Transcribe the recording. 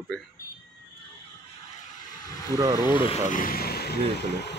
पे पूरा रोड खाली, देख लो।